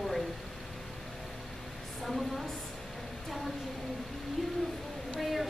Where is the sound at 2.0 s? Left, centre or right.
Centre.